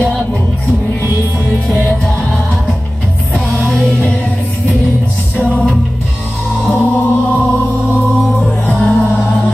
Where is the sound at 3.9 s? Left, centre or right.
Centre.